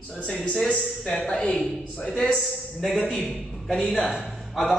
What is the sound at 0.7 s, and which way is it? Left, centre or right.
Speech, left.